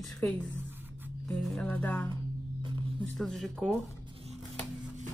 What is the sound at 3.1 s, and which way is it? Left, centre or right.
Speech, centre.